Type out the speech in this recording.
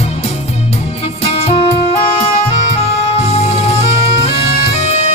(no speech)